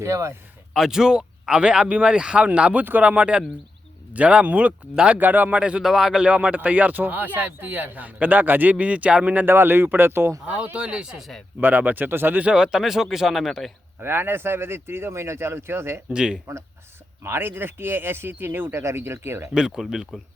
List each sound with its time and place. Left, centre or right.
0.0 s speech: right
0.7 s speech: centre
5.8 s speech: centre
6.2 s speech: right
9.5 s speech: right
10.4 s speech: right
11.2 s speech: centre
11.6 s speech: right
12.4 s speech: centre
14.0 s speech: right
16.1 s speech: centre
17.2 s speech: right
18.7 s speech: right
19.5 s speech: centre